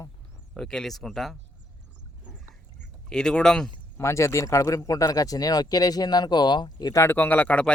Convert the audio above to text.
ఒకేలు తీసుకుంటా. ఇది కూడా మంచిగా దీన్ని కడుపు నింపుకుంటానికి వచ్చింది. నేను ఒక్కేలేసింది అనుకో, ఇట్లాంటి కొంగల కడుపు.